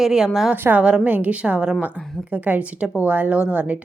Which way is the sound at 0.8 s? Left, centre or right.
Right.